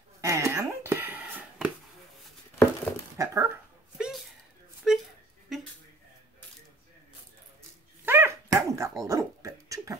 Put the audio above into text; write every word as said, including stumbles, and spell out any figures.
And pepper. Bee, bee, bee. Ah, that one got a little bit too peppery.